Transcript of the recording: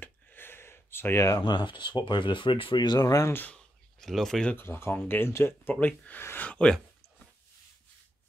So yeah, I'm going to have to swap over the fridge freezer around for the little freezer because I can't get into it properly. Oh yeah.